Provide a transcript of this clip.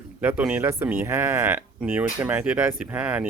แล้วตรงนี้รัศมี 5 นิ้วใช่ไหมที่ได้ 15